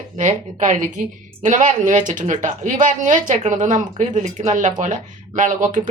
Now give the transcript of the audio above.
കഴുകി ഇങ്ങനെ വരഞ്ഞ് വെച്ചിട്ടുണ്ട് കേട്ടോ. ഈ വരഞ്ഞ് വെച്ചേക്കണത് നമുക്ക് ഇതിലേക്ക് നല്ല പോലെ മുളകൊക്കെ.